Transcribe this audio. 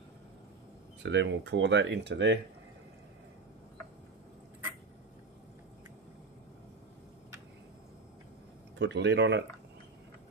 So then we'll pour that into there. Put the lid on it.